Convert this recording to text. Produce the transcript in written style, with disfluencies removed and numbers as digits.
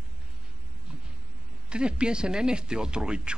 Ustedes piensen en este otro hecho.